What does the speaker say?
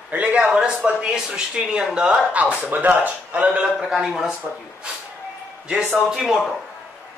એટલે કે આ વનસ્પતિ સૃષ્ટિની અંદર આવશે બધા જ અલગ અલગ પ્રકારની વનસ્પતિઓ. જે સૌથી મોટો.